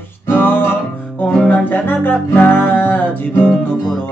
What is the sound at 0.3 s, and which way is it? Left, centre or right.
Music, left.